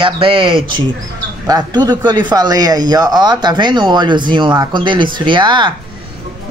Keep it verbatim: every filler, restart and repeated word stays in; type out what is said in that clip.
Diabetes, pra tudo que eu lhe falei aí, ó, ó, tá vendo o óleozinho lá? Quando ele esfriar,